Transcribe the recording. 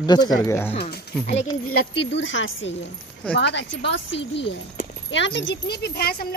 Death कर गया है। हाँ, लेकिन लगती दूध हाथ से ही है, बहुत अच्छी, बहुत सीधी है। यहाँ पे जितनी भी भैंस हम।